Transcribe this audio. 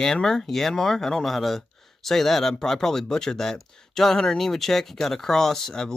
Yanmar? I don't know how to say that. I probably butchered that. John Hunter Nemechek got a cross. I